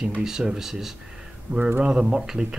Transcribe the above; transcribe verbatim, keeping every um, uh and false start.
These services were a rather motley.